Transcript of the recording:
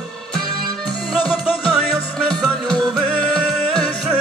Mnogo toga još me za nju veže.